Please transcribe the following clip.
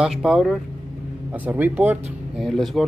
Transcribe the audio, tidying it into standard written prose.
Powder as a report, and let's go.